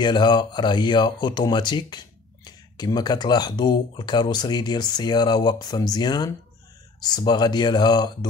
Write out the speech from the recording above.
ديالها راه هي اوتوماتيك. كما كتلاحظوا ال carrosserie ديال السيارة واقفة مزيان، الصباغه ديالها.